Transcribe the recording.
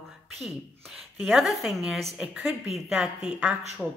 P. The other thing is, it could be that the actual